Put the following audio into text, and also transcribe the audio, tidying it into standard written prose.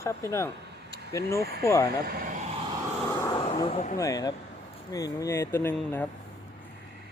ครับพี่น้องเป็นหนูขั่วนะครับ หนูพกหน่อยครับมีหนูใหญ่ตัวหนึ่งนะครับ